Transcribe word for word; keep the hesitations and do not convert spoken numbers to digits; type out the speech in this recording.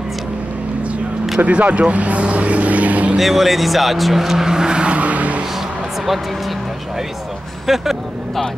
C'è disagio? Notevole disagio. Mazza quanti in tinta c'hai? Hai visto? Montagna.